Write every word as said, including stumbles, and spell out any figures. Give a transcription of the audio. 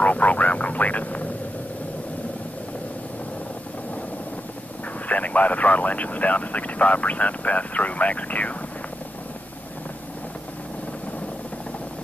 Program completed. Standing by to throttle engines down to sixty-five percent to pass through max Q.